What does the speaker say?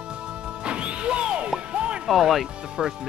Oh, like the first